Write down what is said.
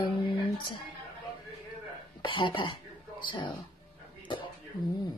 And pepper. So.